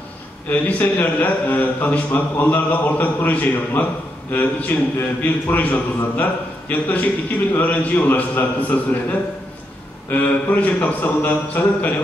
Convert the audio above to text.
Liselilerle tanışmak, onlarla ortak proje yapmak için bir proje hazırladılar. Yaklaşık 2000 öğrenciye ulaştılar kısa sürede. Proje kapsamında Çanakkale